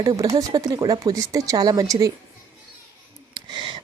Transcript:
బృహస్పతిని కూడా పూజిస్తే చాలా మంచిది.